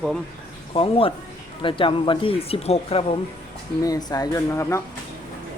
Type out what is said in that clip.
ผมของงวดประจำวันที่ 16 ครับผม เมษายนนะครับเนาะ